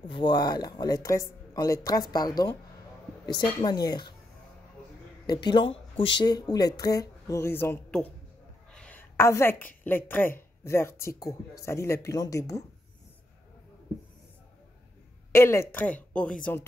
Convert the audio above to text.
Voilà, on les trace, pardon, de cette manière. Les pilons couchés ou les traits horizontaux. Avec les traits verticaux, c'est-à-dire les pilons debout, et les traits horizontaux.